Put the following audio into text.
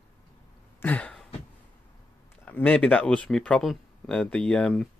Maybe that was my problem. The